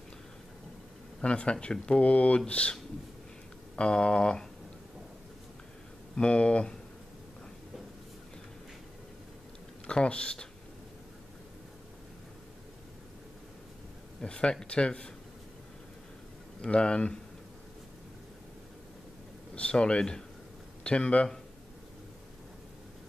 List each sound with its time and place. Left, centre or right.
1.2 s speech: left
6.1 s speech: left
9.8 s speech: left
14.2 s speech: centre
16.6 s speech: centre
19.5 s speech: left